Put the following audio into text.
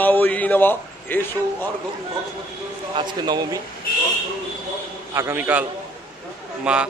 ওই নমঃ। এসো অর্ঘ্যং ভগবতী। আজকে নবমী, আগামীকাল মা।